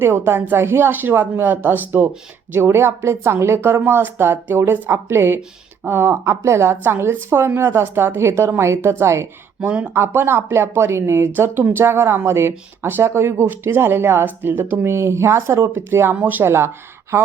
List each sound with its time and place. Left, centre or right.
0.0 s speech: right
9.6 s speech: centre
9.9 s speech: right
16.4 s speech: right